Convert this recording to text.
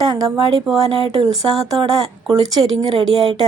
അംഗൻവാടി പോകാനായിട്ട് ഉത്സാഹത്തോടെ കുളിച്ചൊരുങ്ങി റെഡിയായിട്ട്.